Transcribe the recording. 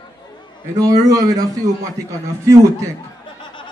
You know, we roll with a few matic and a few tech.